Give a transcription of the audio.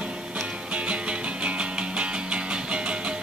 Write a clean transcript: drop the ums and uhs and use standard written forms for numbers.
(no speech)